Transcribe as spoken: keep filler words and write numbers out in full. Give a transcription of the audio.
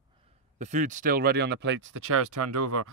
The food's still ready on the plates, the chairs turned over.